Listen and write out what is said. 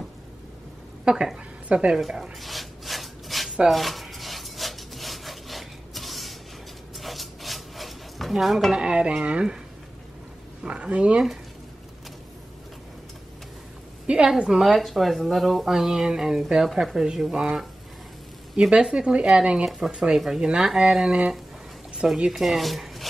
Okay, so there we go. So now I'm going to add in my onion. You add as much or as little onion and bell pepper as you want. You're basically adding it for flavor. You're not adding it so you can